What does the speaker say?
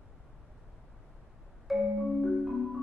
(no speech)